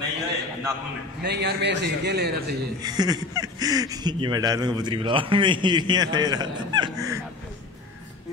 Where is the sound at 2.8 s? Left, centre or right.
Centre.